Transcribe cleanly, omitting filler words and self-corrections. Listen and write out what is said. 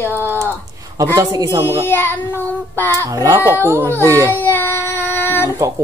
Apa to sing iso muka? Iya, numpak. Alah, kok kuwi ya? Kok.